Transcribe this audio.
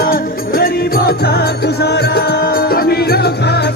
गरीबों का गुजारा। अमीरों का।